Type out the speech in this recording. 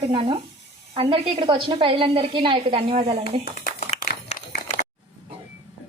అందరికీ, ఇక్కడికి వచ్చిన ప్రజలందరికీ నా యొక్క ధన్యవాదాలండి.